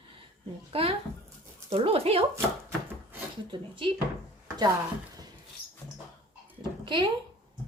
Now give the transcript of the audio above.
그러니까 놀러 오세요. 주두네 집. 자, 이렇게.